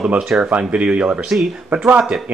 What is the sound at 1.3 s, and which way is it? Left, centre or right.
Speech, centre.